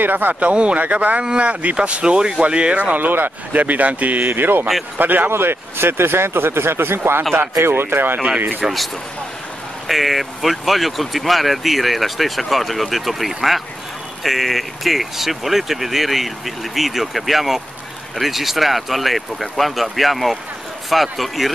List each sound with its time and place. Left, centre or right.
0.0 s speech: right
3.0 s a man's voice: right
4.2 s a man's voice: right
5.3 s speech: right
8.6 s speech: centre
9.8 s speech: centre